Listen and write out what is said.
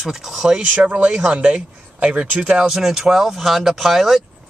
With Clay Chevrolet Hyundai. I have your 2012 Honda Pilot.